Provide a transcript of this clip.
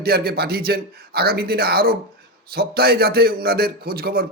পাঠিয়েছেন। আগামী দিনে আরও সপ্তাহে যাতে ওনাদের খোঁজখবর।